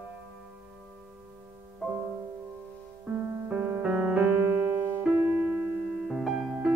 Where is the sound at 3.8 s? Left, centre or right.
Right.